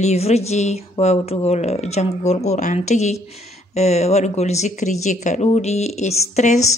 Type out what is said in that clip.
Livre ji, wawtugol janngugol Qur'an tigi, waɗugol zikriji ka ɗuuɗi e stress.